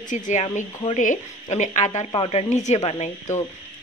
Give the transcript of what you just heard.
যে আমি ঘরে আদার পাউডার নিজে বানাই। তো।